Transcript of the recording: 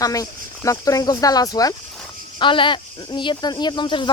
Kamień, na którym go znalazłem. Ale jedną też.